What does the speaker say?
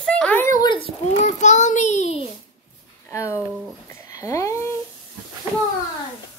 I know what it's for. Follow me. Okay. Come on.